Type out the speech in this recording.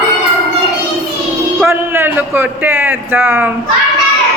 కొల్లలు కొట్టేద్దాం.